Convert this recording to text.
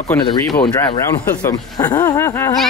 Into the Revo and drive around with them.